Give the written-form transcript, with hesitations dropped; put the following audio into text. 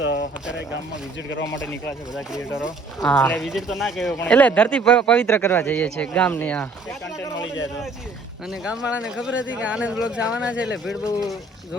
અત્યારે ગામમાં વિઝિટ કરવા માટે નીકળ્યા છે બધા ક્રિએટરો. હા. એટલે વિઝિટ તો ના કહેવાય પણ એટલે ધરતી પવિત્ર કરવા જઈએ છીએ ગામની. હા. કન્ટેન્ટ મળી જાય તો. અને ગામવાળાને ખબર હતી કે આનંદ બ્લોગ્સ આવવાના છે, એટલે ભીડ બહુ.